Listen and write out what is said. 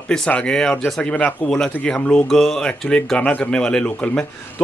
वापस आ गए और जैसा कि मैंने आपको बोला था कि हम लोग एक्चुअली एक गाना करने वाले लोकल में, तो।